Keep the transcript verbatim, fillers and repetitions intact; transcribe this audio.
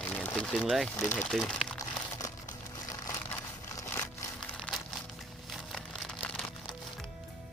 แน่นๆตึงๆเลย ดึงให้ตึง